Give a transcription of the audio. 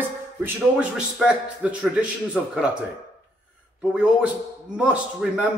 We should always respect the traditions of karate, but we always must remember.